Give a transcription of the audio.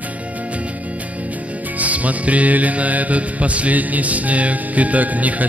Смотрели на этот последний снег и так не хотели.